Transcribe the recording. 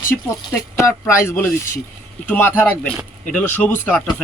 প্রত্যেকটার প্রাইস বলে দিচ্ছি, একটু মাথায় রাখবেন। এটা হলো সবুজ কালারটা।